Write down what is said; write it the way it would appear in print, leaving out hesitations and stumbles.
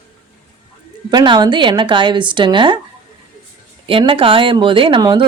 இப்போ நான் வந்து எண்ணெய் காய வச்சுட்டேங்க. எண்ணெய் காயும் போதே நம்ம வந்து